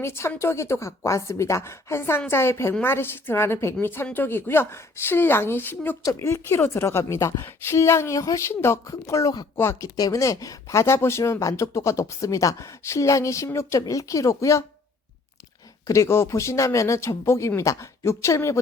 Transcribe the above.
참조기도 갖고 왔습니다. 한 상자에 100마리씩 들어가는 백미 참조기고요. 실량이 16.1kg 들어갑니다. 실량이 훨씬 더 큰 걸로 갖고 왔기 때문에 받아보시면 만족도가 높습니다. 실량이 16.1kg고요. 그리고 보시면은 전복입니다. 6, 7mm.